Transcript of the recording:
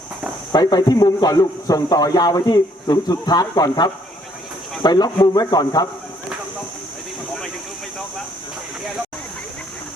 ไปที่มุมก่อนลูกส่งต่อยาวไปที่สูงสุดท้ายก่อนครับ ไปล็อกมุมไว้ก่อนครับ